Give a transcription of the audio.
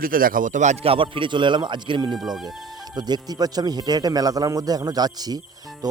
দেখাবো। তবে আজকে আবার ফিরে চলে এলাম আজকের মিনি ব্লগে। তো দেখতেই পাচ্ছ আমি হেঁটে হেঁটে মেলাতলার মধ্যে এখনও যাচ্ছি। তো।